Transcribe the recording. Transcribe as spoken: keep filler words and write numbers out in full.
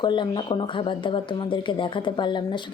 করলাম না, কোনো খাবার দাবার তোমাদেরকে দেখাতে পারলাম না। শুধু।